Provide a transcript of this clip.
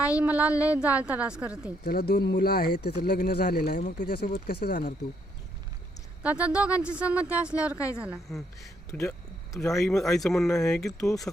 आई मला लय जाळ त्रास करते. त्याला दोन मुलं आहेत, त्याचं लग्न झालेलं आहे, मग तुझ्यासोबत कसं जाणार तू? का तर दोघांची सहमती असल्यावर काय झालं? तुझ्या आईचं म्हणणं आहे की तू.